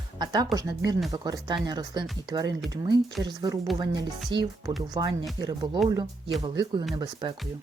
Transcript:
А також надмірне використання рослин і тварин людьми через вирубування лісів, полювання і риболовлю є великою небезпекою.